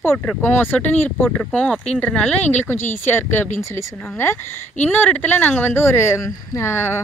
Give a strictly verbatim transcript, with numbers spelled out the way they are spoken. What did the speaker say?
போட்டிருக்கோம், சொட்டு நீர் போட்டிருக்கோம் அப்படின்றனால எங்களுக்கு கொஞ்சம் ஈஸியாக இருக்குது அப்படின்னு சொல்லி சொன்னாங்க. இன்னொரு இடத்துல நாங்கள் வந்து ஒரு.